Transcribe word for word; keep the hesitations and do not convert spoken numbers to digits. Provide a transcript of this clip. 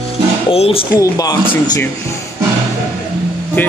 Old school boxing gym.